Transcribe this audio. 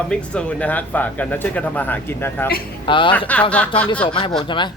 Coming soon นะฮะฝากกันนะช่วยกันทำมาหากินนะครับ เออช่องที่ส่งมาให้ผมใช่ไหม